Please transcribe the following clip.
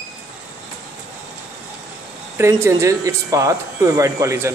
Train changes its path to avoid collision.